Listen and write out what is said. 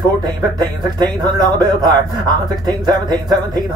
14, 15, $1,600 bill fire. 16, 17, 17.